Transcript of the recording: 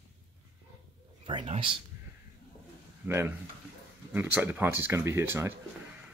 Very nice. And then it looks like the party's going to be here tonight.